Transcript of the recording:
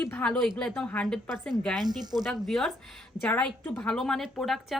ভালো, এগুলো একদম 100% guarantee product viewers. যারা একটু ভালো মানের প্রোডাক্ট চান।